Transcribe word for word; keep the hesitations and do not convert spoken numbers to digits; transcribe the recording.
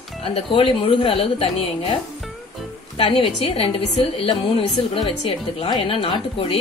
அந்த கோழி முழுகிற அளவுக்கு தண்ணி வைங்க. தண்ணி வச்சு ரெண்டு விசில் இல்ல மூணு விசில் கூட வச்சு எடுத்துக்கலாம். ஏன்னா நாட்டுக்கோழி.